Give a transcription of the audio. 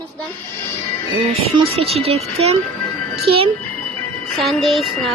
Ben. Şunu seçecektim. Kim? Sen değilsin.